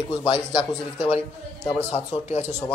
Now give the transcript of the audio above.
21, 22 যা খুশি লিখতে পারি। তারপরে 67 আছে সমান।